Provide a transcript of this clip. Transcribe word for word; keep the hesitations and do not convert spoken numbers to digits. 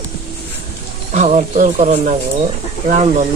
আবার তোর করন না গো, রান্ধন।